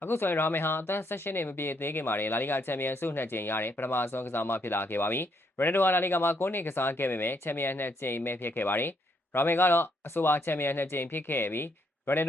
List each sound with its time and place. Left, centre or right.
0.0 s speech: left